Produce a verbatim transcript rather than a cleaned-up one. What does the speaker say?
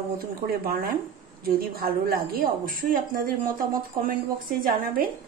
মতন করে বানান, যদি ভালো লাগে অবশ্যই আপনাদের মতামত কমেন্ট বক্সে জানাবেন।